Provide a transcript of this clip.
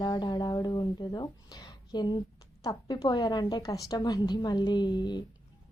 హడావుడి ఉంటుందో. ఎంత తప్పిపోయారంటే కష్టం అండి మళ్ళీ.